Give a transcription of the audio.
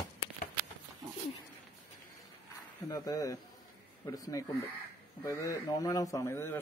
ഇതിനകത്ത് ഒരു സ്നേക്കുണ്ട്. അപ്പോൾ ഇത് നോൺ വെനംസ് ആണ്. ഇത്.